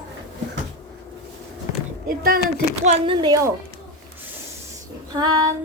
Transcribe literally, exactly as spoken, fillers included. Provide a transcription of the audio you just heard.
일단은 데리고 왔는데요. 한.